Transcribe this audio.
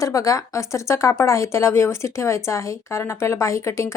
तर बघा, अस्तरचं कापड आहे त्याला व्यवस्थित ठेवायचं आहे, कारण आपल्याला बाही कटिंग.